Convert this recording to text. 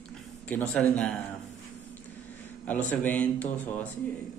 Que no salen a los eventos o así.